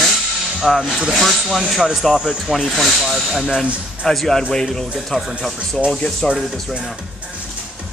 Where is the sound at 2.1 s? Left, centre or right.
Centre.